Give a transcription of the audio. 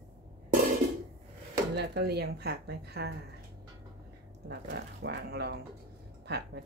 แล้วก็เรียงผักนะคะ เราก็วางรอง ผักไว้